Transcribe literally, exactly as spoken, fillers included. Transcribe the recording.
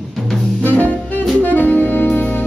(no speech)